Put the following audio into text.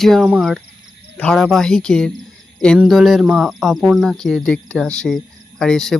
যে আমার ধারাবাহিকের এন্দোলের মা অপর্ণাকে দেখতে আসে আর এসে।